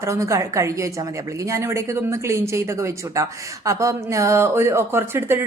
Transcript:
ഒന്ന് കഴുകി വെച്ചാൽ മതി. അപ്പോഴേക്കും ഞാനിവിടേക്ക് ഒന്ന് ക്ലീൻ ചെയ്തൊക്കെ വെച്ചു കേട്ടോ. അപ്പം ഒരു കുറച്ചെടുത്തിട്ട്.